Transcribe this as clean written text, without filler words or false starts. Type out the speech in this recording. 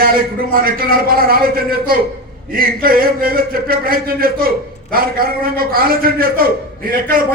కుటుంబాన్ని ఎట్లా నడపాలని ఆలోచన చేస్తావు. ఈ ఇంట్లో ఏం లేదో చెప్పే ప్రయత్నం చేస్తావు. దానికి అనుగుణంగా ఒక ఆలోచన చేస్తావు. నేను ఎక్కడ.